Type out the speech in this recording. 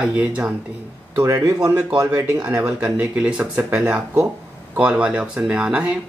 आइए जानते हैं। तो Redmi phone में call waiting enable करने के लिए सबसे पहले आपको कॉल वाले ऑप्शन में आना है।